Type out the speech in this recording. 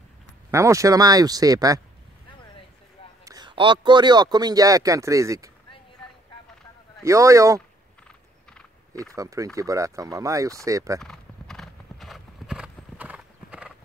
Már most jön a május szépe. Akkor jó, akkor mindjárt elkentrézik. Jó, jó. Itt van Prüntyi barátommal május szépe.